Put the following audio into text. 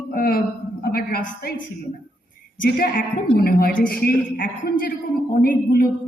আমার রাস্তাই ছিল না। যেটা এখন মনে হয় যে সেই এখন যেরকম অনেকগুলো।